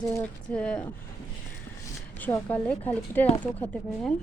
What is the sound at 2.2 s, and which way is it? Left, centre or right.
A woman's voice, centre.